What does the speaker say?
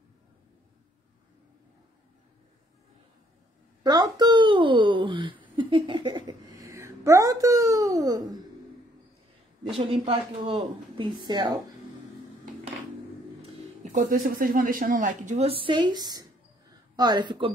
Pronto! Pronto! Deixa eu limpar aqui o pincel. Enquanto isso, vocês vão deixando o like de vocês. Olha, ficou